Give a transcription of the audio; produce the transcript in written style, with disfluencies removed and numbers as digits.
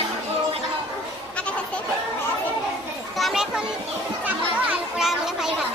আকাশ আছে। তো আমরা এখন চা খাবো আর ওরা মনে হয় ভাত।